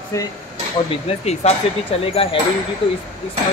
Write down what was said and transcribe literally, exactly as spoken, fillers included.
से और बिजनेस के हिसाब से भी चलेगा। हैवी ड्यूटी तो इस इस।